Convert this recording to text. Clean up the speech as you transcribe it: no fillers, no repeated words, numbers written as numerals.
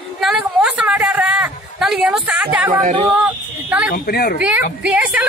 ನನಗ್ ಮೋಸ ಮಾಡ್ಯಾರ, ನನಗೇನು ಸಾಧ್ಯ ಆಗೋದು, ನನಗೆ ಫೇಶಿಯಲ್.